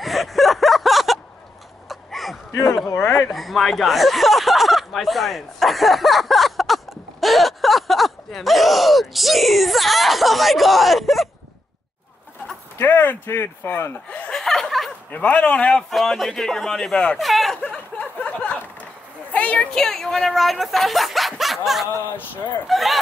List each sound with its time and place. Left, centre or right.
0.0 s a sound: centre
3.2 s speech: centre
12.7 s speech: left
14.3 s chuckle: centre
15.0 s speech: centre
15.9 s speech: centre
17.2 s a sound: centre
17.6 s a sound: centre
19.7 s speech: centre